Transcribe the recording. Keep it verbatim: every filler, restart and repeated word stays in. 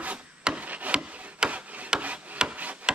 (no speech)